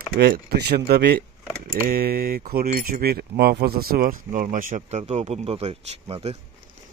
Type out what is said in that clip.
Ve dışında bir koruyucu bir muhafazası var. Normal şartlarda o bunda da çıkmadı.